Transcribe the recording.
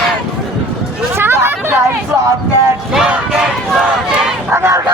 Blockade.